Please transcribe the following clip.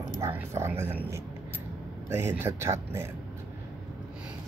วางซ้อนกันอย่างนี้ ได้เห็นชัดๆเนี่ย